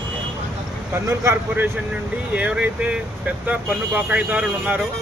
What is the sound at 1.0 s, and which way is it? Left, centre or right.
Speech, right.